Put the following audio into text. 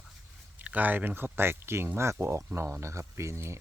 กลายเป็นเขาแตกกิ่งมากกว่าออกหน่อนะครับ ปีนี้